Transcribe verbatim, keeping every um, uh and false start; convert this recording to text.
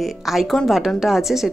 Icon বাটনটা আছে সেটা।